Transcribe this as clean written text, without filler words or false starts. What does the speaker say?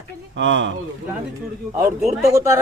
ಹಾಂ. ಅವ್ರು ದುಡ್ಡು ತಗೋತಾರ.